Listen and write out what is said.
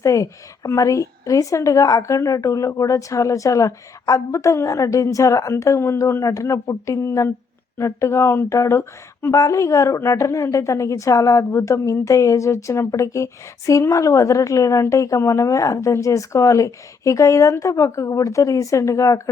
మరి రీసెంట్గా అఖండ 2లో కూడా చాలా చాలా అద్భుతంగా నటించారు. అంతకుముందు నటన పుట్టిందన్నట్టుగా ఉంటాడు బాలయ్య గారు. నటన అంటే తనకి చాలా అద్భుతం. ఇంత ఏజ్ వచ్చినప్పటికీ సినిమాలు వదలట్లేదంటే ఇక మనమే అర్థం చేసుకోవాలి. ఇక ఇదంతా పక్కకు పెడితే రీసెంట్గా.